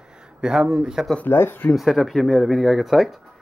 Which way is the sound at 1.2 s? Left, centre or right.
Left.